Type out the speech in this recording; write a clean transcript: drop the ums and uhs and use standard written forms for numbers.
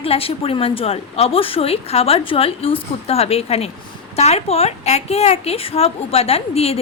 গ্লাসের পরিমাণ জল, অবশ্যই খাবার জল ইউজ করতে হবে এখানে। তারপর একে একে সব উপাদান দিয়ে।